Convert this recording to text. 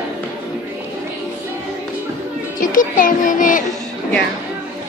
Did you get that in it? Yeah.